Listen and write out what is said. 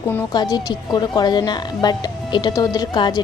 কোনো কাজই ঠিক করে করা যায় না, বাট এটা তো ওদের কাজ।